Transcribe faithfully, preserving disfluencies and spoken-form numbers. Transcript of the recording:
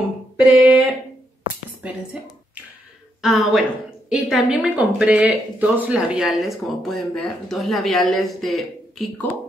Compré, espérense. Ah, bueno, y también me compré dos labiales, como pueden ver, dos labiales de Kiko.